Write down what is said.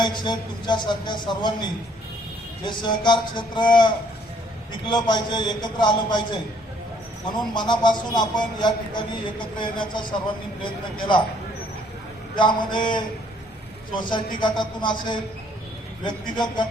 शेठ, तुमच्यासारख्या सर्वांनी हे सहकार क्षेत्र टिकलं पाहिजे, एकत्र आलं पाहिजे म्हणून मनापासून आपण या ठिकाणी एकत्र येण्याचा सर्वांनी प्रयत्न केला. त्यामध्ये सोसायटी गटातून असेल, व्यक्तिगत गट.